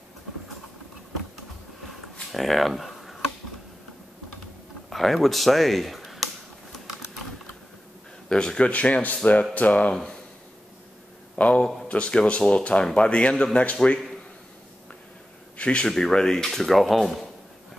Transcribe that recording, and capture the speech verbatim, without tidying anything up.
And I would say there's a good chance that, um, oh, just give us a little time. By the end of next week, she should be ready to go home.